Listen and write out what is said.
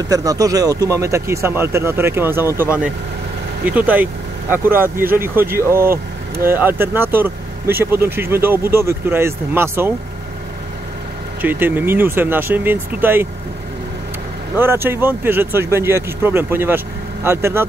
Alternatorze, o tu mamy taki sam alternator, jaki mam zamontowany. I tutaj akurat jeżeli chodzi o alternator, my się podłączyliśmy do obudowy, która jest masą, czyli tym minusem naszym, więc tutaj no raczej wątpię, że coś będzie jakiś problem, ponieważ alternator